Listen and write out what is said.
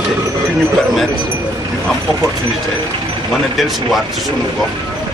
Ki ñu permettre ñu am opportunité mën a dellusiwaat ci sunu gox.